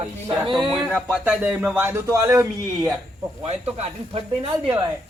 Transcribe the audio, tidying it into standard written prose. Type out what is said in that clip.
પૈસા તો હું એમના પતાઈ દે, એમનો વાયદો તો આલ્યો મીએ યાર. હોય તો કાઢીને ફટ દઈને આલ દેવાય.